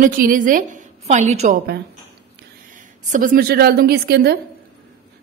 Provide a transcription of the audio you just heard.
चीनी से finally chop है। सब्ज़ मिर्च डाल दूंगी इसके अंदर।